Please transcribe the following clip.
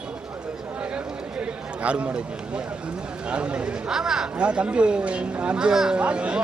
யாருக்கு மாடு? யாரு மாடு? தம்பி 5.